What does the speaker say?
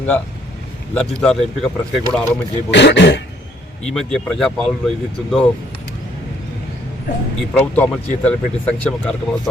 లబ్ధిదారుల ఎంపిక ప్రక్రియ కూడా ఆరంభం చేయబోతున్నాను. ఈ మధ్య ప్రజాపాలనలో ఏదైతుందో ఈ ప్రభుత్వం అమలు చేయ తలపెట్టే సంక్షేమ కార్యక్రమాలకు.